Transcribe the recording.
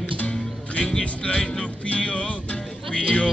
Trink ich gleich noch Bier, Bier.